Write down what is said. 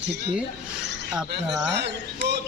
থেকে আপনারা।